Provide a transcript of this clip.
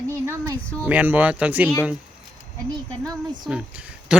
อันนี้หน่อไม้ซุป แม่นบ่ ต้องซิมเบิ่ง อันนี้ก็หน่อไม้ซุป ตัว